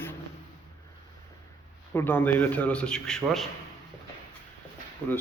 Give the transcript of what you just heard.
Buradan da yine terasa çıkış var. Burası.